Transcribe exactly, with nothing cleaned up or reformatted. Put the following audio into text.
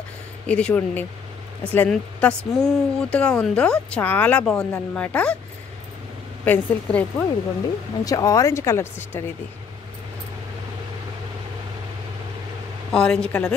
ఇది చూడండి అసలు ఎంత స్మూత్గా ఉందో, చాలా బాగుందన్నమాట. పెన్సిల్ క్రేపు ఇదిగోండి, మంచి orange colour sister, ఇది ఆరెంజ్ కలర్.